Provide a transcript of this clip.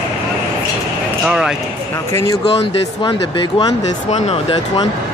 All right, now can you go on this one, the big one? This one? No, that one.